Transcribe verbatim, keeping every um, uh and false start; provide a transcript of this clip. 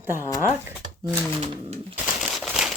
Tak. Hmm.